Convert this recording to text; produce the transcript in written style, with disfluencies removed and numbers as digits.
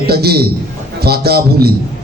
একটা কি ফাঁকা বুলি।